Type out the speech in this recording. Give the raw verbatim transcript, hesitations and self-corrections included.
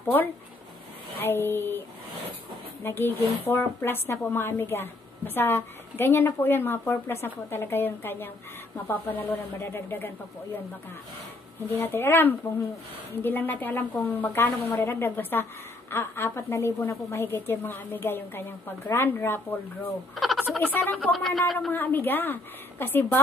Raffle ay nagiging four plus na po mga amiga. Basta ganyan na po yun, mga four plus na po talaga yung kanyang mapapanalunan, madadagdagan pa po yun. Baka hindi natin alam kung, hindi lang natin alam kung magkano po madadagdag. Basta apat na libo na po mahigit yun mga amiga yung kanyang pag-grand raffle draw. So isa lang po ang mananalo mga amiga. Kasi